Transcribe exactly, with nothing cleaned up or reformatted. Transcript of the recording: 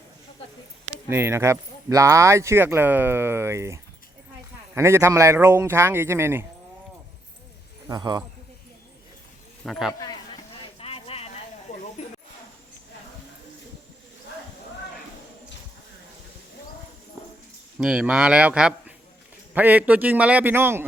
นี่นะครับ หลายเชือกเลย อันนี้จะทำอะไรโรงช้างอีกใช่ไหมนี่อ๋อฮะนะครับ นี่มาแล้วครับ พระเอกตัวจริงมาแล้วพี่น้อง